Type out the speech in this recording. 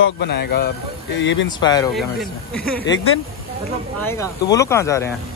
Blog बनाएगा अब, ये भी इंस्पायर हो गया मेरे से। एक दिन मतलब आएगा। तो वो लोग कहाँ जा रहे हैं?